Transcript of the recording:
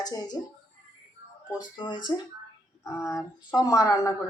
আছে, এই যে পোস্ত হয়েছে, আর সব মা রান্না করে।